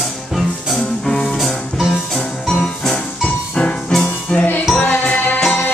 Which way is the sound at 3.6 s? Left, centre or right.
Left.